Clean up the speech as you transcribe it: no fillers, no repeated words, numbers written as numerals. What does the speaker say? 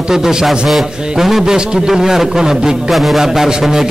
দেশ আছে, কোন দেশ কি দুনিয়ার কোন বিজ্ঞানীরা দার্শনিক?